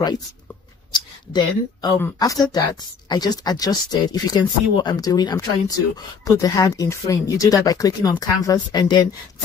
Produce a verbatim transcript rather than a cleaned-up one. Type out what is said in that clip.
Right? Then um after that, I just adjusted. If you can see what I'm doing, I'm trying to put the hand in frame. You do that by clicking on canvas and then